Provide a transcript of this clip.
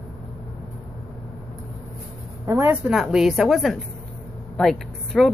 And last but not least, I wasn't like thrilled